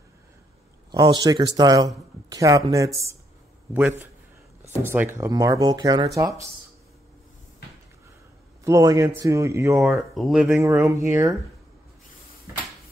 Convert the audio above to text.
All shaker style cabinets with, this looks like a marble countertops. Flowing into your living room here.